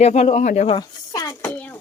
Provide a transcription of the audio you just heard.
เดียวพอลูก เอาห่อเดียวพอ สามเดียว